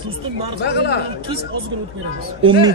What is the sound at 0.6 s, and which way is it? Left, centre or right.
Speech, left.